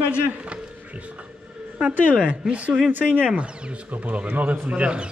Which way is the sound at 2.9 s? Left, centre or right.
Right.